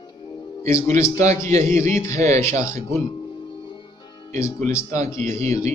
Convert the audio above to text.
इस गुलिस्तां की यही रीत है शाख गुल, इस गुलिस्तां की यही।